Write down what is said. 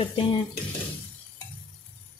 करते हैं।